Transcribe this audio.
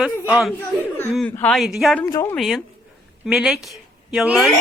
10. Hayır, yardımcı olmayın. Melek Yalın.